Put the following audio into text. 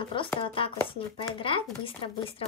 Просто вот так вот с ним поиграть быстро-быстро.